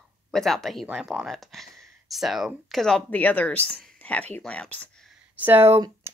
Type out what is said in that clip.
without the heat lamp on it. So, because all the others have heat lamps. So,